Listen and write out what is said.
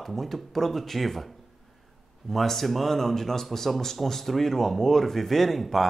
Muito produtiva. Uma semana onde nós possamos construir o amor, viver em paz.